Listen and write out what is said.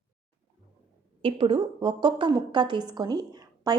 ఇప్పుడు ఒక్కొక్క ముక్క తీసుకొని పై